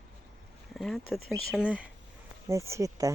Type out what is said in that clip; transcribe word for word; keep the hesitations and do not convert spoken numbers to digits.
А тут він ще не, не цвіте.